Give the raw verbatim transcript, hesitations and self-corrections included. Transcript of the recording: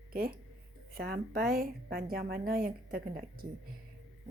Okey, sampai panjang mana yang kita kehendaki.